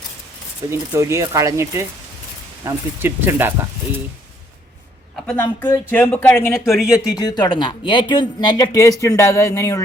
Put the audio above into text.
അപ്പോൾ ഇതിന്റെ തൊലിയെ കളഞ്ഞിട്ട് നമുക്ക് ചിപ്സ് ഉണ്ടാക്കാം. അപ്പം നമുക്ക് ചേമ്പുക്കിഴങ്ങിനെ തൊലി ചെത്തിയിട്ട് തുടങ്ങാം. ഏറ്റവും നല്ല ടേസ്റ്റ് ഉണ്ടാകുക ഇങ്ങനെയുള്ള.